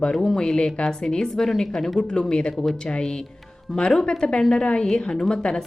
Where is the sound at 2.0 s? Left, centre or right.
Left.